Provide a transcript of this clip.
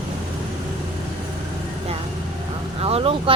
จ้ะ เอาลงก่อน